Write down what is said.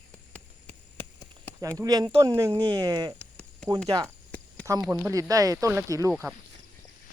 อย่างทุเรียนต้นหนึ่งนี่ คุณจะ ทำผลผลิตได้ต้นละกี่ลูกครับ?